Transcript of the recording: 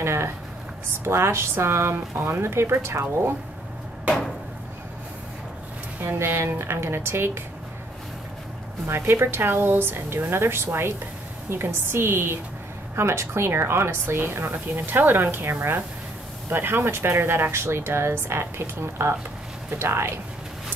Gonna splash some on the paper towel, and then I'm gonna take my paper towels and do another swipe. You can see how much cleaner, honestly, I don't know if you can tell it on camera, but how much better that actually does at picking up the dye.